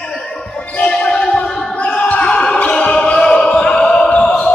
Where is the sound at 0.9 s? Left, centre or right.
Centre.